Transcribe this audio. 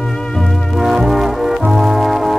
(no speech)